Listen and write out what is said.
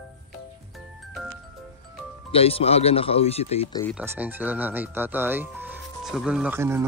Guys, maaga nakauwi si Taytay. Tapos ayun sila nanay, tatay. Sobrang laki na.